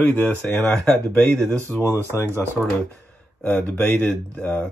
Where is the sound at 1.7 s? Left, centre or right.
Left.